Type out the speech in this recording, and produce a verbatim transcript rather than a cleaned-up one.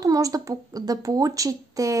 Може да, да получите.